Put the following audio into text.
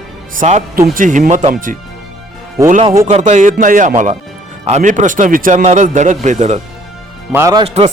साथ तुमची, हिंमत आमची. होला हो करता येत नाही आम्हाला. आम्ही प्रश्न विचारणारच धडक बेधडक. महाराष्ट्र.